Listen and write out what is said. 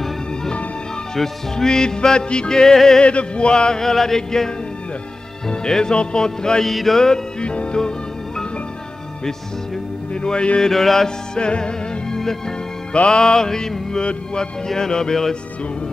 Je suis fatigué de voir la dégaine des enfants trahis de puteaux. Messieurs les noyés de la Seine, Paris me doit bien un berceau.